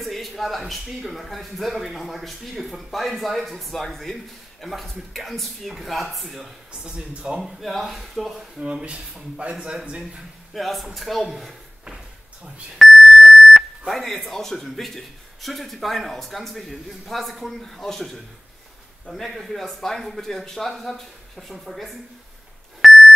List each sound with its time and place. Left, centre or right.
0.0 s a sound: centre
0.3 s speech: centre
6.8 s speech: right
7.6 s speech: centre
8.8 s speech: right
10.5 s speech: centre
12.7 s speech: centre
19.2 s speech: centre
19.6 s speech: centre
22.8 s beep: centre